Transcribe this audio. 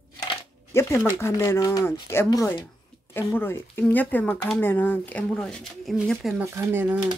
옆에만 가면은 깨물어요. 깨물어요. 입 옆에만 가면은 깨물어요. 입 옆에만 가면은.